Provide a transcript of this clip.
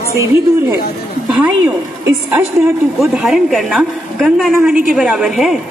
से भी दूर है। भाइयों, इस अष्टधातु को धारण करना गंगा नहाने के बराबर है।